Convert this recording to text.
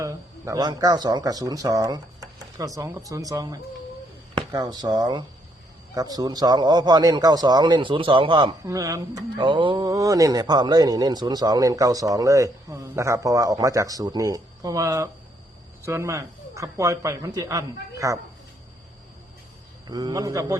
ระหว่าง 92 กับ 02 92 กับ 02 เนี่ย 92 กับ 02 อ๋อ พ่อเน้น 92 เน้น 02 พร้อม แม่น โอ้ เน้นให้พร้อมเลยนี่ เน้น 02 เน้น 92 เลยนะครับ เพราะว่าออกมาจากสูตรนี้ เพราะว่าส่วนมากเขาปล่อยไปมันสิอั้น ครับ มันก็บ่